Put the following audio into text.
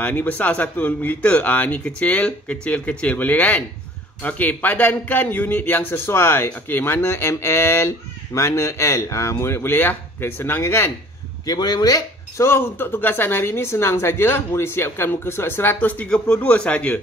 Ni besar 1 liter. Ni kecil, kecil, kecil. Boleh kan? Okey, padankan unit yang sesuai. Okey, mana ml, mana L. Boleh ya? Senangnya kan? Okey, boleh murid? So, untuk tugasan hari ini senang saja. Murid siapkan muka surat 132 saja.